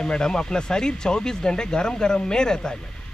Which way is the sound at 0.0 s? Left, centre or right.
Centre.